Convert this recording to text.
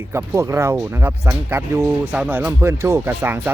กับพวกเรานะครับ สังกัดอยู่สาวน้อยลำเพลินโชว์กะสร้างสาว